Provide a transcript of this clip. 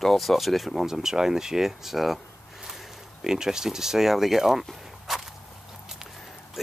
All sorts of different ones I'm trying this year, so be interesting to see how they get on.